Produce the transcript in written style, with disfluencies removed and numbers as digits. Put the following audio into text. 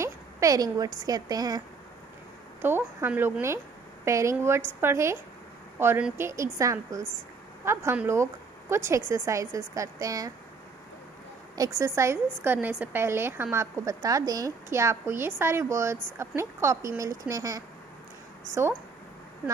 Pairing words कहते हैं। तो हम लोग ने पेयरिंग वर्ड्स पढ़े और उनके एग्जाम्पल्स। अब हम लोग कुछ एक्सरसाइजेस करते हैं। एक्सरसाइजेस करने से पहले हम आपको बता दें कि आपको ये सारे वर्ड्स अपने कॉपी में लिखने हैं। सो।